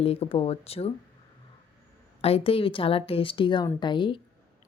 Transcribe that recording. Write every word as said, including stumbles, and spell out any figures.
తెలియకపోవచ్చు. అయితే ఇవి చాలా టేస్టీగా ఉంటాయి.